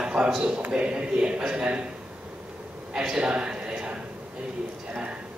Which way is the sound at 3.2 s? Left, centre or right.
Right.